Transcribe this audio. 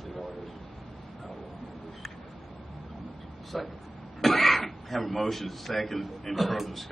The lawyer's outline of his comments. Second. Have a motion second, any further discussion?